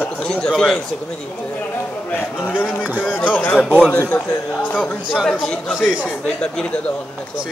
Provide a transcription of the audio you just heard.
Come si dice a Firenze, come dite? Non mi viene in mente. Stavo pensando, sì. Dei barbieri da donna. Sì.